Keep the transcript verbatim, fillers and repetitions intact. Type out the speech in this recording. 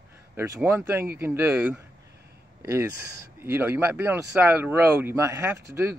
There's one thing you can do is, you know, you might be on the side of the road. You might have to do